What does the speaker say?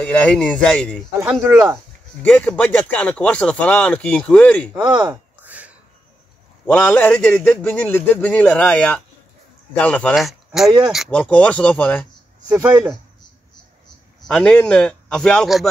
Ilaahay nin zaa'idi. Alxamdulilah. Geeka bajetka ana kawarsada fadaa ana kiyinkuweeri. Walaala erjari dadbanyin la dadbanyin la raaya galna fade. Haye. Walko warsado fade. Sifayle. Anina afyaalko.